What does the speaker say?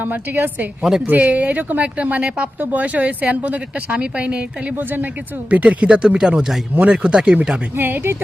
আমার, ঠিক আছে, অনেক যে এরকম একটা মানে প্রাপ্ত বয়স হয়েছে, এখন পর্যন্ত একটা স্বামী পাইনি, তাহলে বোঝেন না কিছু। পেটের খিদা তো মিটানো যায়, মনের ক্ষুধা কে মিটাবে? হ্যাঁ, এটাই তো।